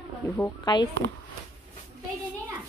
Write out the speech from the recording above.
Yus hu qaib xwb.